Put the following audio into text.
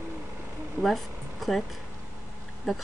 Left click the